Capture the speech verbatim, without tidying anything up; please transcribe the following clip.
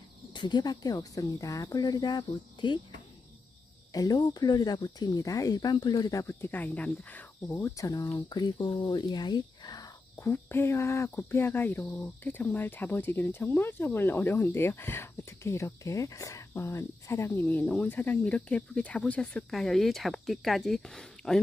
두 개밖에 없습니다. 플로리다 부티, 옐로우 플로리다 부티입니다. 일반 플로리다 부티가 아니랍니다. 오천 원. 그리고 이 아이 구페아, 구페아가 이렇게 정말 잡아지기는 정말 정말 어려운데요. 어떻게 이렇게 어, 사장님이, 농원 사장님이 이렇게 예쁘게 잡으셨을까요? 이 잡기까지 얼마